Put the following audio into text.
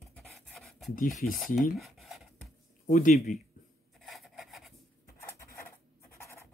Difficile au début.